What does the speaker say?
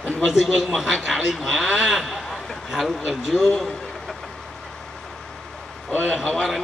અને પછી કોઈ મહાકાળી માં સારું કરજો. ઓય હવારે.